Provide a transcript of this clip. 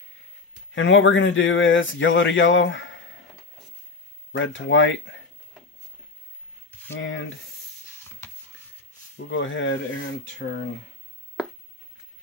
And what we're going to do is yellow to yellow, red to white, and we'll go ahead and turn.